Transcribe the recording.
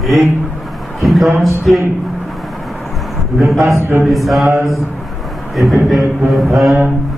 E ki kantite nou pe pas lemesaz e pe fer konpran.